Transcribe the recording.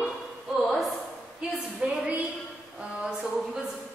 Was very, so he was.